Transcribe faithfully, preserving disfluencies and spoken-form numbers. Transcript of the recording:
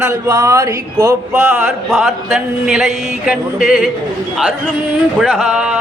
வாரி கோப்பார் பார்த்தன் நிலை கண்டு அருளும் குழகா.